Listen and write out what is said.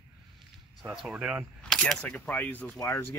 So that's what we're doing. Yes, I could probably use those wires again.